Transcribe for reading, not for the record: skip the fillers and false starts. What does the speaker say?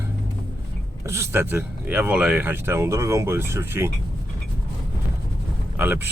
Znaczy stety, ja wolę jechać tą drogą, bo jest szybciej, ale.